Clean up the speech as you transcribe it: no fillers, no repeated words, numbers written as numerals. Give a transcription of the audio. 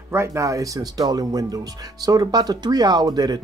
Right now it's installing Windows. So about the 3 hours that it